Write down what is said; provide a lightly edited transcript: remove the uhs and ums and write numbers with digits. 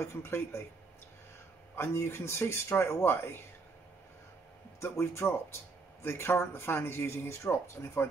Completely. And you can see straight away that we've dropped. The current the fan is using is dropped, and if I